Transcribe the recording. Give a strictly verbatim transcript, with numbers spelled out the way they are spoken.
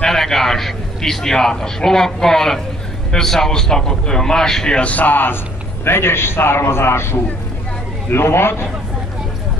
Elegáns, tisztihátas lovakkal, összehoztak ott olyan másfél száz vegyes származású lovat.